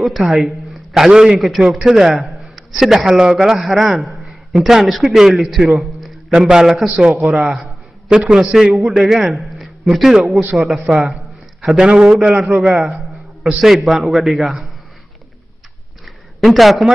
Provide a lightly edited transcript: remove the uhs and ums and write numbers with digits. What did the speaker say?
U tahay dhacdooyinka joogtada si dhaxa loogala haraan intaan isku dheeli tiro dhambaalla ka soo qoraa, dadkuna siday ugu dhagaan murtida ugu soo dhafaa, haddana wou dhalan rogaa, cusayb baan uga dhigaa. Intaa kuma.